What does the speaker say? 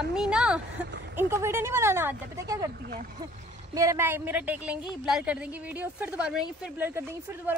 अम्मी ना इनको वीडियो नहीं बनाना आता, पता क्या करती है, मेरा टेक लेंगी, ब्लर कर देंगी वीडियो, फिर दोबारा बनाएंगी, फिर ब्लर कर देंगी, फिर दोबारा।